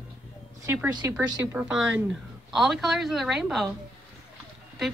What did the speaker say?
Super, super, super fun. All the colors of the rainbow. They've